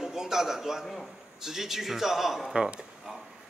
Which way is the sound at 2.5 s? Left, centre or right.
Right.